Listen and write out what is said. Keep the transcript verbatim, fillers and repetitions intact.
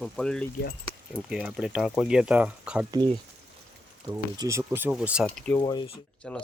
પલળી ગયા, કેમ કે આપણે ટાંકવા ગયા હતા ખાટલી. તો જોઈ શકો છો વરસાદ કેવો આવ્યો છે. ચલો.